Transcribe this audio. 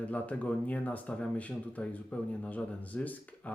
Dlatego nie nastawiamy się tutaj zupełnie na żaden zysk.